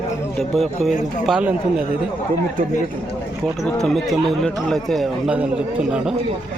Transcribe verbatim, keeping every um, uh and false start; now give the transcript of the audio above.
డెబ్బై ఒక్క వెయ్యి. పాలు ఎంత ఉంది అది? ఇది? తొమ్మిది తొమ్మిది. పూటకు తొమ్మిది తొమ్మిది లీటర్లు అయితే ఉన్నదని చెప్తున్నాడు.